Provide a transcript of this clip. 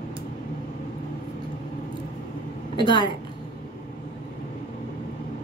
I got it.